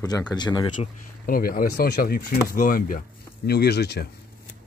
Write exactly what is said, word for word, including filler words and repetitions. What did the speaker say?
Niespodzianka dzisiaj na wieczór. Panowie, ale sąsiad mi przyniósł gołębia. Nie uwierzycie.